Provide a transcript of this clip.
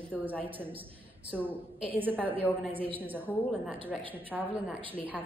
Those items. So it is about the organisation as a whole and that direction of travel, and actually having.